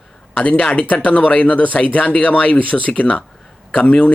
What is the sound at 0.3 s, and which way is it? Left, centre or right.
Speech, left.